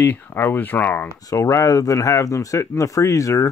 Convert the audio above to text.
I was wrong. So rather than have them sit in the freezer